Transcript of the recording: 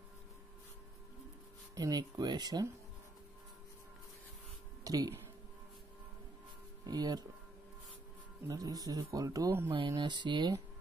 In equation 3 here, that is equal to minus a.